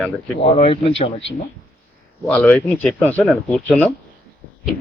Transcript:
అందరికీ. వాళ్ళ వైపు నుంచి ఎలక్షన్. వాళ్ళ వైపు నుంచి చెప్పాం సార్, నేను కూర్చున్నాం.